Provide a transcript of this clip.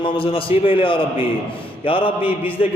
Nasip eyle ya Rabbi. Ya Rabbi bizde.